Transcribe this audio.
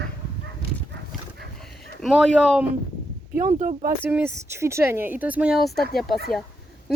Moją piątą pasją jest ćwiczenie i to jest moja ostatnia pasja.